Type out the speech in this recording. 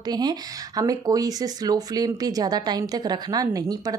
हैं। हमें कोई इसे स्लो फ्लेम पे ज़्यादा टाइम तक रखना नहीं पड़ता।